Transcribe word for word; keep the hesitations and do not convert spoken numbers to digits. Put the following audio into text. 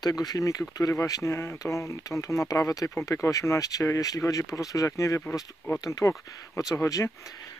Tego filmiku, który właśnie tą, tą, tą naprawę tej pompy K osiemnaście, jeśli chodzi po prostu, że jak nie wie po prostu o ten tłok, o co chodzi.